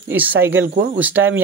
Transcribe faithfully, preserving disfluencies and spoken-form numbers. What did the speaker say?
इस साइकिल को, उस टाइम।